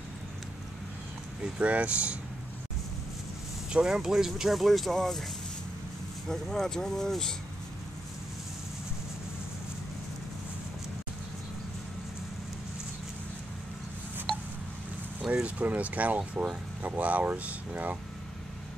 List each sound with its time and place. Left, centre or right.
1.4 s speech: right
3.7 s speech: centre
6.2 s speech: centre
15.4 s speech: right